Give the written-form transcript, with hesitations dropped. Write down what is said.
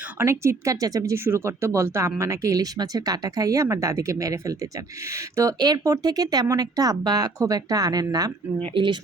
অনেক চিৎকার চেঁচামেচি শুরু করতো, বলতো আম্মা নাকি ইলিশ মাছের কাঁটা খাইয়ে আমার দাদিকে মেরে ফেলতে চান। তো এরপর থেকে তেমন একটা আব্বা খুব একটা আনেন না ইলিশ।